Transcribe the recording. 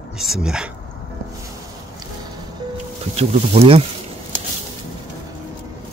있습니다. 이쪽으로도 보면.